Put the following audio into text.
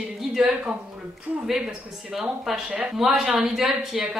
Lidl quand vous le pouvez parce que c'est vraiment pas cher. Moi j'ai un Lidl qui est quand